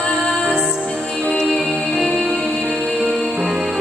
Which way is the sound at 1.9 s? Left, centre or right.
Centre.